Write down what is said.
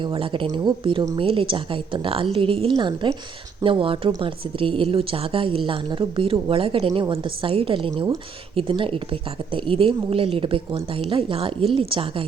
ಒಳಗಡೆ ನೀವು ಬೀರು ಮೇಲೆ ಜಾಗ ಇತ್ತು ಅಂದರೆ ಅಲ್ಲಿಡಿ, ಇಲ್ಲ ಅಂದರೆ ನಾವು ವಾರ್ಡ್ರೋಬ್ ಮಾಡಿಸಿದ್ರಿ ಎಲ್ಲೂ ಜಾಗ ಇಲ್ಲ ಅನ್ನೋರು ಬೀರು ಒಳಗಡೆನೆ ಒಂದು ಸೈಡಲ್ಲಿ ನೀವು ಇದನ್ನು ಇಡಬೇಕಾಗತ್ತೆ. ಇದೇ ಮೂಲೆಯಲ್ಲಿ ಇಡಬೇಕು ಅಂತ ಇಲ್ಲ, ಎಲ್ಲಿ ಜಾಗ.